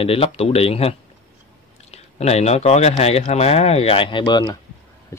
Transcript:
Để lắp tủ điện ha. Cái này nó có cái hai cái má gài hai bên nè.